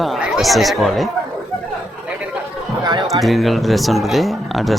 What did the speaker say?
Dress వేసుకోవాలి. Green colour dress ఉంటుంది. ఆ డ్రెస్.